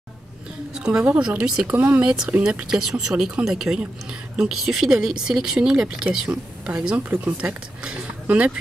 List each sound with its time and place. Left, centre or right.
0.7 s speech: centre
1.1 s speech: centre